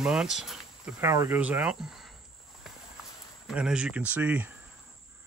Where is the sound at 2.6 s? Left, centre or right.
Centre.